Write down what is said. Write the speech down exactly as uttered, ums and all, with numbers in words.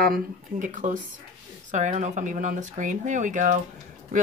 Um, I can get close. Sorry, I don't know if I'm even on the screen. There we go.